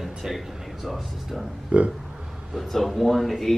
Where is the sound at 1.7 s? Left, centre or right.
Right.